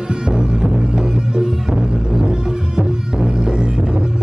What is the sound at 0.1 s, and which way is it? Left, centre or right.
Music, centre.